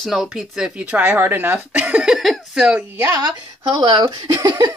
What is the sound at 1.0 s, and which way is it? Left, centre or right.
Speech, right.